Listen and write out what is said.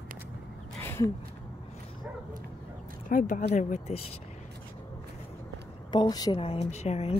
Why bother with this bullshit I am sharing?